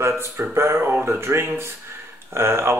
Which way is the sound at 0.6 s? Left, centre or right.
Right.